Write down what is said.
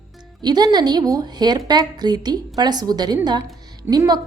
ಇದನ್ನು ನೀವು hair pack ರೀತಿ ಬಳಸುವುದರಿಂದ ನಿಮ್ಮ